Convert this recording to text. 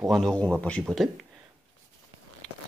Pour 1 euro, on va pas chipoter.